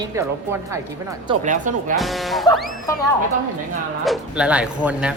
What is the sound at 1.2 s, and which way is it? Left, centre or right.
Speech, right.